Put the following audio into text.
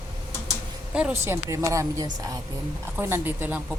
Pero siyempre, marami dyan sa atin. Ako nandito lang po.